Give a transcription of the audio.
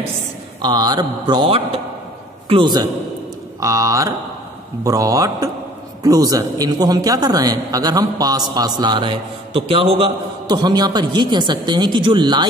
Are brought closer, are brought closer. इनको हम क्या कर रहे हैं, अगर हम पास पास ला रहे हैं तो क्या होगा, तो हम यहां पर यह कह सकते हैं कि जो